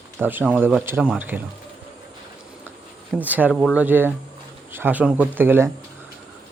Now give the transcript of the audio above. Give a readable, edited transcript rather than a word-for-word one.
তার সঙ্গে আমাদের বাচ্চাটা মার খেলো। কিন্তু স্যার বললো যে শাসন করতে গেলে।